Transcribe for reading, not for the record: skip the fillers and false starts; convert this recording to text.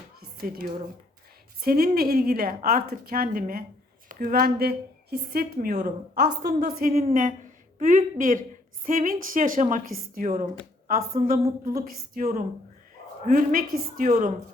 hissediyorum. Seninle ilgili artık kendimi güvende hissetmiyorum. Aslında seninle büyük bir sevinç yaşamak istiyorum. Aslında mutluluk istiyorum. Gülmek istiyorum.